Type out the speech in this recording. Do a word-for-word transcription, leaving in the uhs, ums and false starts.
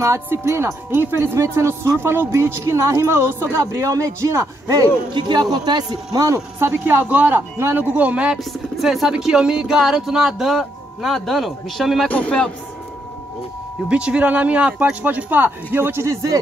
Na disciplina, infelizmente cê não surfa no beat, que na rima eu sou Gabriel Medina. Ei, que que acontece? Mano, sabe que agora não é no Google Maps. Cê sabe que eu me garanto nadando, nadando. Me chame Michael Phelps. E o beat vira na minha parte, pode pá. E eu vou te dizer.